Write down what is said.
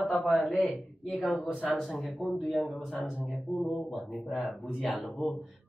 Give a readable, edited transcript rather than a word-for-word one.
तपाईहरुले एक अङ्कको सानो सङ्ख्या कुन, दुई अङ्कको सानो सङ्ख्या कुन हो भन्ने कुरा बुझिहाल्नुभयो।